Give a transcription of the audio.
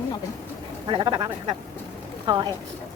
นั่นแหละแล้วก็แบบว่าแบบ พอไอ้